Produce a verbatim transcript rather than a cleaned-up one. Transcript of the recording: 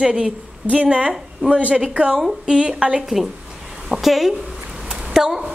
Guiné, manjericão e alecrim, ok? Então,